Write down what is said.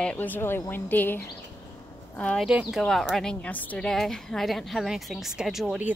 It was really windy. I didn't go out running yesterday. I didn't have anything scheduled either.